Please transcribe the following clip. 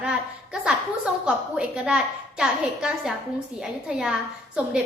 ราช กษัตริย์ผู้ทรงกอบกู้เอกราช จากเหตุการณ์เสียกรุงศรีอยุธยา สมเด็จ